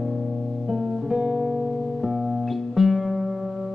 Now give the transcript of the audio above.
(no speech)